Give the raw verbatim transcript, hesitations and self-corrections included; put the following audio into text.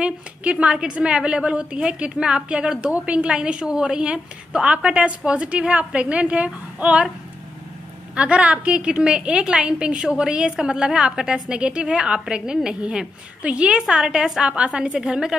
Kit market में available होती है। किट में आपकी अगर दो पिंक लाइनें शो हो रही हैं तो आपका टेस्ट पॉजिटिव है, आप प्रेग्नेंट हैं। और अगर आपके किट में एक line pink show हो रही है, इसका मतलब है आपका टेस्ट नेगेटिव है, आप प्रेग्नेंट नहीं हैं। तो ये सारा टेस्ट आप आसानी से घर में कर।